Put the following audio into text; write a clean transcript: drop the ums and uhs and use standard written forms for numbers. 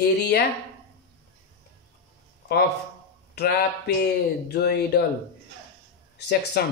Area of trapezoidal section.